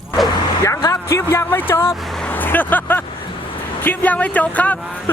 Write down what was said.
ยังครับ คลิปยังไม่จบ คลิปยังไม่จบครับ